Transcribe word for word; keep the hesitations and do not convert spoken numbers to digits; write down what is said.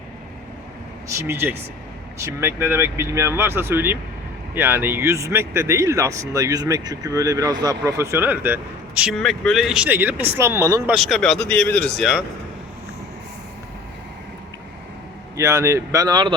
Çimeceksin. Çimmek ne demek bilmeyen varsa söyleyeyim. Yani yüzmek de değil de aslında, yüzmek çünkü böyle biraz daha profesyonel de. Çimmek böyle içine girip ıslanmanın başka bir adı diyebiliriz ya. Yani ben Arda.